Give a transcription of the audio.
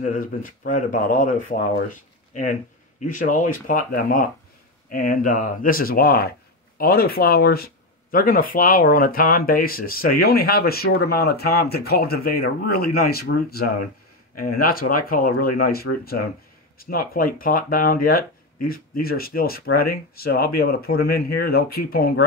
That has been spread about autoflowers, and you should always pot them up. And this is why. Autoflowers, they're going to flower on a time basis. So you only have a short amount of time to cultivate a really nice root zone. And that's what I call a really nice root zone. It's not quite pot bound yet. These are still spreading, so I'll be able to put them in here. They'll keep on growing.